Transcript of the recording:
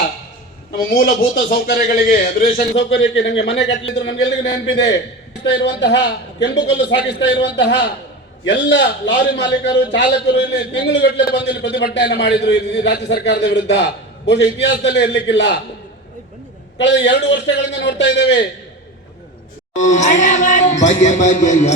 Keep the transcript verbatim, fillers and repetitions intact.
ನಮ್ಮ ಮೂಲಭೂತ ಸೌಕರ್ಯಗಳಿಗೆ, ಅದು ರೇಷನ್ ಸೌಕರ್ಯಕ್ಕೆ, ನಮಗೆ ಮನೆ ಕಟ್ಟಲಿದ್ರು ನಮ್ಗೆಲ್ಲರಿಗೂ ನೆನಪಿದೆ. ಇರುವಂತಹ ಕೆಂಪು ಕಲ್ಲು ಸಾಗಿಸ್ತಾ ಇರುವಂತಹ ಎಲ್ಲ ಲಾರಿ ಮಾಲೀಕರು, ಚಾಲಕರು ಇಲ್ಲಿ ತಿಂಗಳುಗಟ್ಟಲೆ ಬಂದು ಇಲ್ಲಿ ಪ್ರತಿಭಟನೆಯನ್ನು ಮಾಡಿದ್ರು ಈ ರಾಜ್ಯ ಸರ್ಕಾರದ ವಿರುದ್ಧ. ಬಹುಶಃ ಇತಿಹಾಸದಲ್ಲೇ ಇರ್ಲಿಕ್ಕಿಲ್ಲ. ಕಳೆದ ಎರಡು ವರ್ಷಗಳಿಂದ ನೋಡ್ತಾ ಇದ್ದೇವೆ. ಬಗೆ ಬಗೆಯ.